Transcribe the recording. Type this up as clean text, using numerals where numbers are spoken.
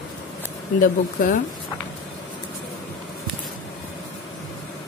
இந்த புக்கு.